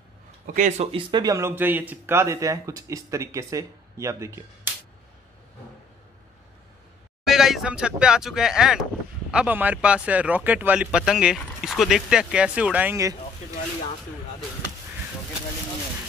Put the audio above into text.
Okay so इस पे भी हम लोग जो है ये चिपका देते हैं कुछ इस तरीके से, ये आप देखिए। ओके गाइस, हम छत पे आ चुके हैं एंड अब हमारे पास है रॉकेट वाली पतंगे। इसको देखते हैं कैसे उड़ाएंगे। रॉकेट वाली यहाँ से उड़ा देंगे। रॉकेट वाली नहीं।